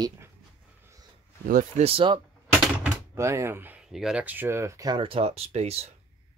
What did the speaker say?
You lift this up, bam, you got extra countertop space.